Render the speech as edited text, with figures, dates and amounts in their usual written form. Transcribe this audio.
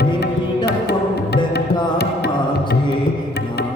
மேலிடம் கொண்ட காமாட்சியே.